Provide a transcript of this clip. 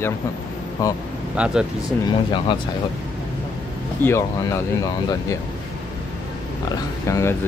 样，哦，拉着迪士尼梦想号才会。一往环岛进广断掉。好了，讲个。